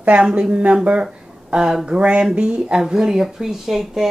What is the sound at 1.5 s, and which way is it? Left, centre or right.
Speech, centre.